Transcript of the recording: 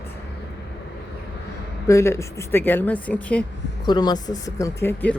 Böyle üst üste gelmesin ki kuruması sıkıntıya girmesin.